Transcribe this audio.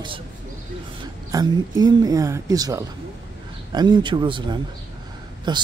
And in Israel and in Jerusalem, there's